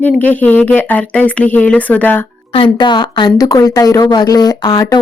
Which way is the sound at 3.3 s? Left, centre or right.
Left.